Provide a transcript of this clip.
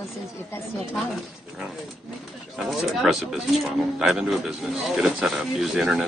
If that's still tight. Yeah. That's an impressive business model. Dive into a business, get it set up, use the internet.